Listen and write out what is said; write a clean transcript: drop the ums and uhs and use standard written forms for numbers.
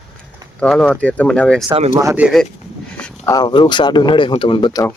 તો હાલો, અત્યારે તમને હવે સામે મહાદેવ હે, આ વૃક્ષ આડું નડે, હું તમને બતાવું.